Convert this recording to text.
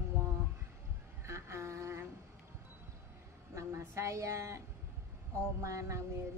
Aan. Nama saya Oma Namil.